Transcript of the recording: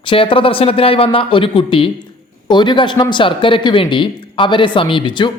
ക്ഷേത്ര ദർശനത്തിനായി വന്ന ഒരു കുട്ടി ഒരു കഷ്ണം ശർക്കരയ്ക്കു വേണ്ടി അവരെ സമീപിച്ചു.